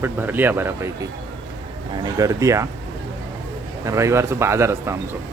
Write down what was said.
भरली आहे बऱ्यापैकी आणि गर्दी हा, कारण रविवारचो बाजार असतो आमचो.